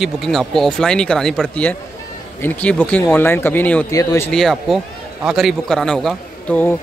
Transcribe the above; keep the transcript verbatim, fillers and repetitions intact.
Booking आपको offline ही करानी पड़ती है, इनकी बुकिंग ऑनलाइन कभी नहीं होती है, तो इसलिए आपको आकर ही बुक कराना होगा। तो।